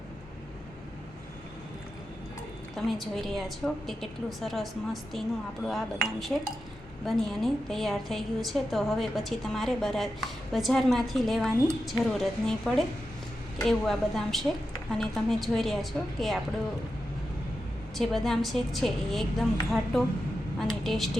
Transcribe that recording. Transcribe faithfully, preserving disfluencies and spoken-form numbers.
તમે જોઈ રહ્યા છો કે કેટલું સરસ મસ્તીનું આપણું આ બદામ શેક બની અને તૈયાર થઈ ગયું છે. તો હવે પછી તમારે બજારમાંથી લેવાની જરૂર જ નહીં પડે એવું આ બદામ શેક. અને તમે જોઈ રહ્યા છો કે આપણું જે બદામ શેક છે એ એકદમ ઘાટો અને ટેસ્ટી.